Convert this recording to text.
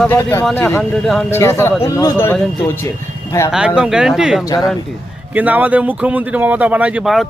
আশাবাদী মানে 100-এ 100 ছেড়ে তারা অন্য আশাবাদী, নওশাদ ভাইজান দলে যুক্ত হচ্ছে। ভাই, আপনারা একদম guarantee? একদম গ্যারান্টি। কিন্তু আমাদের মুখ্যমন্ত্রী মমতা ব্যানার্জি ভারত।